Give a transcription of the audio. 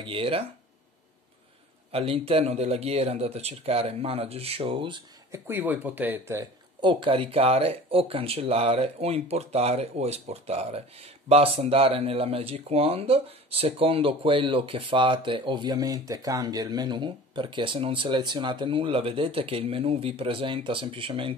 Ghiera. All'interno della ghiera andate a cercare Manage Shows e qui voi potete o caricare o cancellare o importare o esportare. Basta andare nella Magic Wand, secondo quello che fate ovviamente cambia il menu, perché se non selezionate nulla vedete che il menu vi presenta semplicemente.